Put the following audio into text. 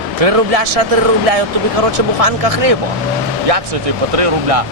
3 рубля, ще 3 рубля, і от тобі, короче, буханка хліба. Як це, типу, 3 рубля?